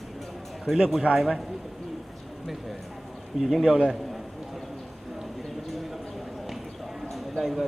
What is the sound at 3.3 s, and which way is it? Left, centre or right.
Speech, centre.